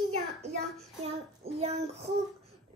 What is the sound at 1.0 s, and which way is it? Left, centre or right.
Child singing, centre.